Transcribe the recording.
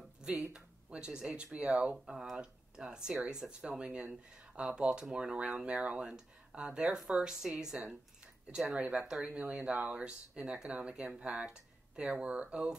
Veep, which is HBO series that's filming in Baltimore and around Maryland, their first season generated about $30 million in economic impact. There were over